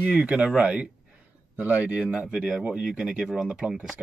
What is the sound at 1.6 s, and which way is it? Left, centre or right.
Speech, right.